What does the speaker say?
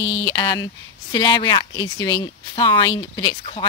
The celeriac is doing fine, but it's